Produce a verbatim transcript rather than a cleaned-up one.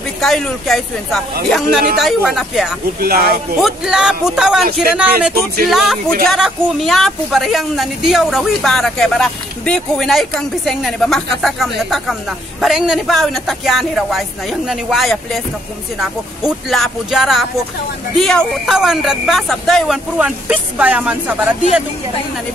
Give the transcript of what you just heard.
Kailul kay suensa yang nani daiwan apya utla putawan kirana me tutla pujara kumiapu bara yang nani dia urawi bara ke bara biku winai kang biseng nani ba makatakam na takam na bareng nani bawi na takyani rawais na yang nani waya place ka kumsina po utla pu jara po dia tawan rat basab daiwan pruan bis bayaman sa bara dia du yang nani.